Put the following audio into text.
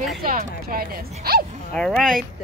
Try this. All right.